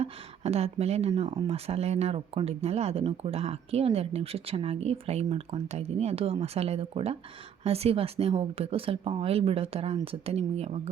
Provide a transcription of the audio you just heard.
ಅದಾದಮೇಲೆ ನಾನು ಮಸಾಲೆನ ರುಬ್ಕೊಂಡಿದ್ನಲ್ಲ, ಅದನ್ನು ಕೂಡ ಹಾಕಿ ಒಂದೆರಡು ನಿಮಿಷ ಚೆನ್ನಾಗಿ ಫ್ರೈ ಮಾಡ್ಕೊತಾ ಇದ್ದೀನಿ. ಅದು ಮಸಾಲೆದು ಕೂಡ ಹಸಿ ವಾಸನೆ ಹೋಗಬೇಕು. ಸ್ವಲ್ಪ ಆಯಿಲ್ ಬಿಡೋ ಥರ ಅನಿಸುತ್ತೆ ನಿಮಗೆ ಯಾವಾಗ.